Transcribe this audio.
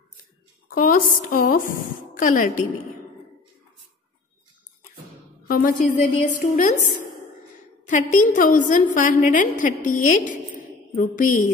Cost of color TV. How much is that, dear students? 13,538 rupees.